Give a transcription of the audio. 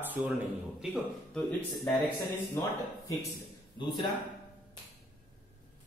Sure नहीं हो, ठीक हो। तो its direction is not fixed. दूसरा,